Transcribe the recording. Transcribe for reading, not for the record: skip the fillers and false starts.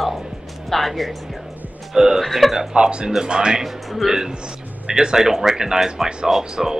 5 years ago? The thing that pops into mind is, I guess I don't recognize myself, so.